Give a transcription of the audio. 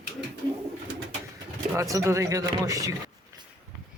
A co do tej wiadomości,